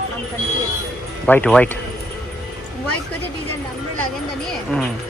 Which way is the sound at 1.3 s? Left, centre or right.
Centre.